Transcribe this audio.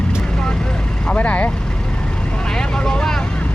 เอาไปไหน ตรงไหนอะบอลโลว่า